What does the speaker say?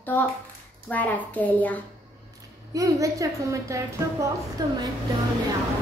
Kvaratskhelia. Io invece come terzo posto metto Leao.